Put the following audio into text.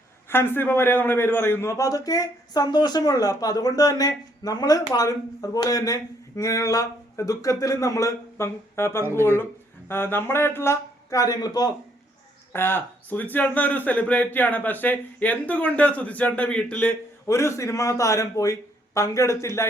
ഹൻസിബ വരെ നമ്മുടെ പേര് പറയുന്നു. അപ്പൊ അതൊക്കെ സന്തോഷമുള്ള. അപ്പൊ അതുകൊണ്ട് തന്നെ നമ്മൾ വളരും, അതുപോലെ തന്നെ ഇങ്ങനെയുള്ള ദുഃഖത്തിലും നമ്മൾ പങ്കുകൊള്ളും. നമ്മളായിട്ടുള്ള കാര്യങ്ങൾ ഇപ്പോ സുധിച്ചേട്ടൻ ഒരു സെലിബ്രിറ്റിയാണ്. പക്ഷെ എന്തുകൊണ്ട് സുധിച്ചേട്ടന്റെ വീട്ടില് ഒരു സിനിമാ താരം പോയി പങ്കെടുത്തില്ല?